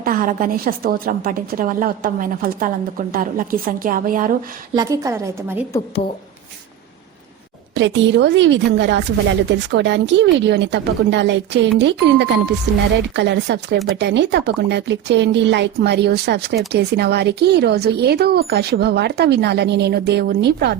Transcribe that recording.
హర గణేష స్తోత్రం పఠించడం వల్ల ఉత్తమమైన ఫలితాలు అందుకుంటారు. లక్కీ సంఖ్య 56, లక్కీ కలర్ అయితే మరి తుప్పు. ప్రతిరోజు ఈ విధంగా రాశి ఫలాలు తెలుసుకోవడానికి వీడియోని తప్పకుండా లైక్ చేయండి. క్రింద కనిపిస్తున్న red colour subscribe button ని తప్పకుండా క్లిక్ చేయండి. లైక్ మరియు సబ్స్క్రైబ్ చేసిన వారికి ఈ రోజు ఏదో ఒక శుభవార్త వినాలని నేను దేవుణ్ణి ప్రార్థిస్తున్నాను.